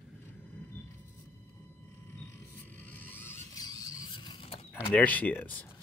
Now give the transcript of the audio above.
And there she is.